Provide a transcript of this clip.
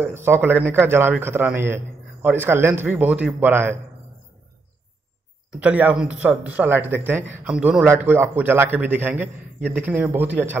Shock लगने का जरा भी खतरा नहीं है और इसका लेंथ भी बहुत ही बड़ा है। तो चलिए अब हम दूसरा लाइट देखते हैं। हम दोनों लाइट को आपको जला के भी दिखाएंगे। ये दिखने में बहुत ही अच्छा।